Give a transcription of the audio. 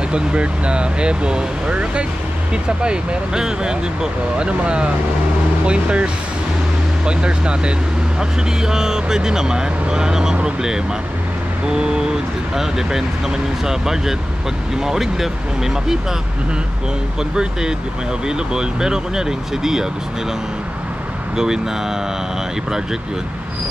I-convert na Evo or kahit pizza pie, meron din, di ba? Meron din po. So, ano mga pointers natin? Actually, pwede naman. Wala namang problema. Kung, ano, depends naman yun sa budget. Pag yung mga orig left, kung may makita, kung converted, if may available. Pero kunyari, yung Cedia, gusto nilang gawin na i-project yun.